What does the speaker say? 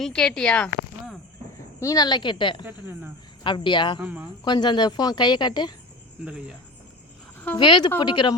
நீ கேட்டியா? நீ நல்லா கேட்ட. அப்படியா? கொஞ்சம் அந்த ஃபோன் கையை காட்டு. இந்த கையா? வேது பிடிக்கிற.